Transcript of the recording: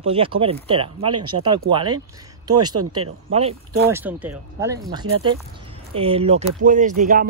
Podrías comer entera, ¿vale? O sea, tal cual, ¿eh? Todo esto entero, ¿vale? Todo esto entero, ¿vale? Imagínate lo que puedes, digamos,